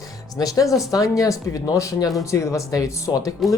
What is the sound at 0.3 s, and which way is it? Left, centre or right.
Speech, left.